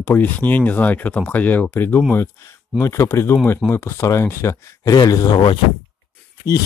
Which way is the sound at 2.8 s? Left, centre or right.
Left.